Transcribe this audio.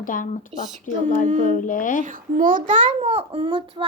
Modern mutfak diyorlar böyle. Modern mutfak.